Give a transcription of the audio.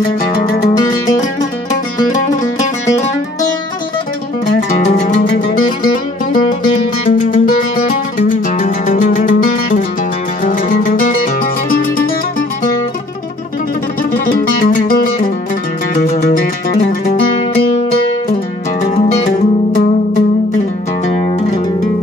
(no speech)